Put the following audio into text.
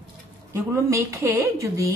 এগুলো মেখে যদি